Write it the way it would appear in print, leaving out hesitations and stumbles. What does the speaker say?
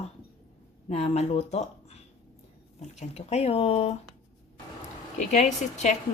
Na maluto. Balikan ko kayo. Okay guys, i-check.